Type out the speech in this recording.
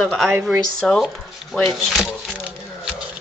Of ivory soap, which